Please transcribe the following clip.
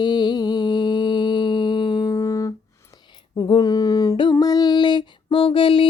గుండు మల్లె మొగలి.